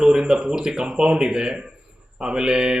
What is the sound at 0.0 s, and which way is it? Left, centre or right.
Speech, centre.